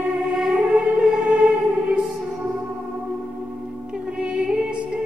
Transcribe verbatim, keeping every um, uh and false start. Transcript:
Eleison, Christe.